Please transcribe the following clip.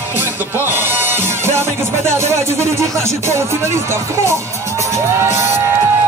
Дамы и господа, давайте зарядим наших полуфиналистов. Come on!